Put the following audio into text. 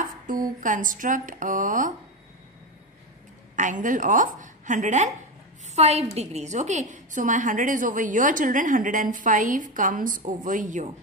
To construct a angle of 105 degrees. Okay, so my 100 is over here, children, 105 comes over here.